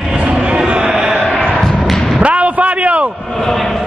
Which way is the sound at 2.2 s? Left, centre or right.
Right.